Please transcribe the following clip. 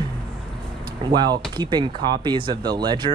While keeping copies of the ledger.